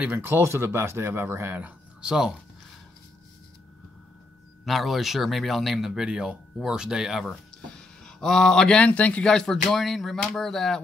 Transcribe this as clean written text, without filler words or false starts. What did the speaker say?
Even close to the best day I've ever had. So, not really sure. Maybe I'll name the video Worst Day Ever. Again, thank you guys for joining. Remember that.